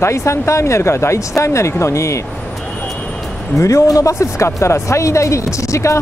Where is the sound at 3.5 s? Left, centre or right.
Left.